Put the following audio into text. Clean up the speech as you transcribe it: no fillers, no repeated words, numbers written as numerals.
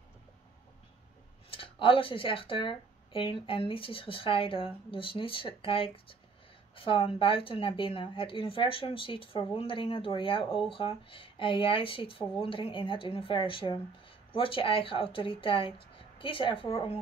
Alles is echter één en niets is gescheiden, dus niets kijkt van buiten naar binnen. Het universum ziet verwonderingen door jouw ogen en jij ziet verwondering in het universum. Word je eigen autoriteit. Kies ervoor om